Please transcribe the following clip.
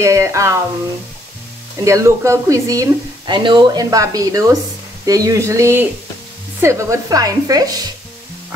their local cuisine. I know in Barbados they usually serve it with flying fish.